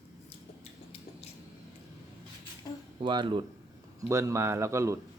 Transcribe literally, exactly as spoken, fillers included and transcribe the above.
ว่าหลุดเบิ้ลมาแล้วก็หลุด